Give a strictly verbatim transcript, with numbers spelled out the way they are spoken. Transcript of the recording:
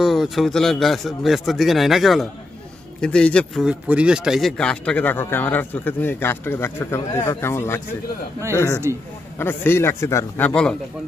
ছবি তোলার ব্যস্তর দিকে নাই নাকি বলো? কিন্তু এই যে পরিবেশটা, এই যে গাছটাকে দেখো, ক্যামেরার চোখে তুমি এই গাছটাকে দেখছো, দেখো কেমন লাগছে, মানে সেই লাগছে দারুণ। হ্যাঁ বলো।